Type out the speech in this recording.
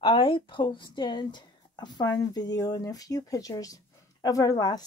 I posted a fun video and a few pictures of our last